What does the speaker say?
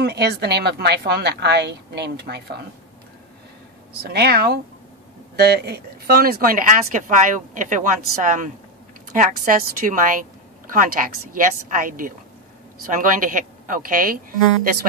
Is the name of my phone that I named my phone. So now the phone is going to ask if it wants access to my contacts. Yes, I do. So I'm going to hit OK. This way.